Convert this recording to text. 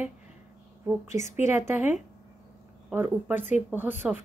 वो क्रिस्पी रहता है और ऊपर से बहुत सॉफ्ट।